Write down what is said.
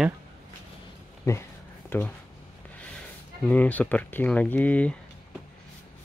Nih, tuh. Ini Super King lagi.